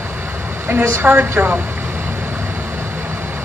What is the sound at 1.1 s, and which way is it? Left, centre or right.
Speech, right.